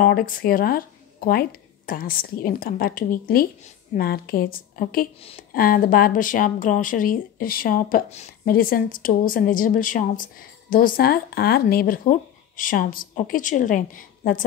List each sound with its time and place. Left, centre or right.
0.0 s a woman's voice: left